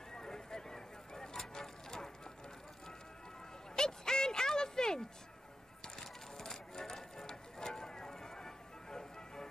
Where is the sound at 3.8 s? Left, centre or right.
Centre.